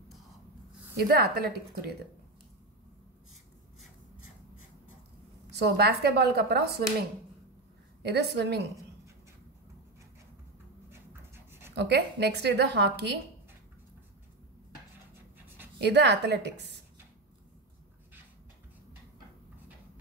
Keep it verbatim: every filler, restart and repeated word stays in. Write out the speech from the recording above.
இது அத்லெட்டிக்ஸ்க்குரியது. ஸோ பேஸ்கெட்பாலுக்கு அப்புறம் ஸ்விம்மிங், இது swimming. Okay, next இது ஹாக்கி, இது அத்லெட்டிக்ஸ்.